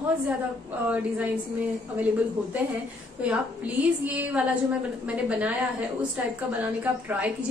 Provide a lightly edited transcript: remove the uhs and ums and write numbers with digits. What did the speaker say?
बहुत ज़्यादा डिज़ाइंस में अवेलेबल होते हैं। तो आप प्लीज़ ये वाला जो मैंने बनाया है उस टाइप का बनाने का आप ट्राई कीजिए।